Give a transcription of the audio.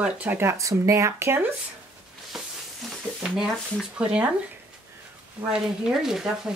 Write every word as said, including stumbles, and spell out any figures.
But I got some napkins. Let's get the napkins put in right in here. You definitely